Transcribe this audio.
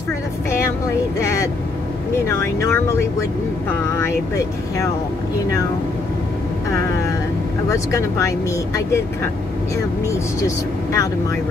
For the family that, you know, I normally wouldn't buy, but hell, you know, I was going to buy meat. I did cut, you know, meat's just out of my